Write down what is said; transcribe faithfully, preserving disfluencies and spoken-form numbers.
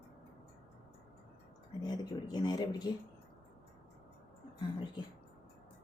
മര്യാദയ്ക്ക് പിടിക്കുക, നേരെ പിടിക്കുക. ആ, പിടിക്കുക.